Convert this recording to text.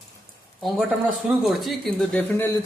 অঙ্কটা আমরা শুরু করছি, কিন্তু ডেফিনেটলি।